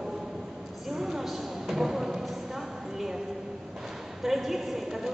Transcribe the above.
Селу нашему около 500 лет. Традиции, которые